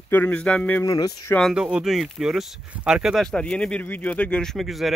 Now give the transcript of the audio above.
Traktörümüzden memnunuz. Şu anda odun yüklüyoruz. Arkadaşlar, yeni bir videoda görüşmek üzere.